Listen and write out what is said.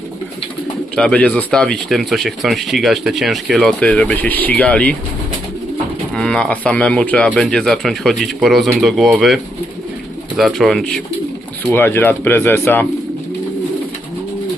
Trzeba będzie zostawić tym, co się chcą ścigać, te ciężkie loty, żeby się ścigali. No a samemu trzeba będzie zacząć chodzić po rozum do głowy. Zacząć słuchać rad prezesa.